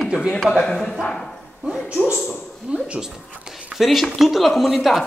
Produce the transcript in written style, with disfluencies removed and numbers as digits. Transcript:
O viene pagato in ritardo. Non è giusto, non è giusto. Ferisce tutta la comunità.